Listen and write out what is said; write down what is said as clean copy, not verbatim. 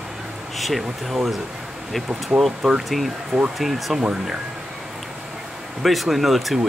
Shit, what the hell is it? April 12th, 13th, 14th, somewhere in there. Basically another 2 weeks.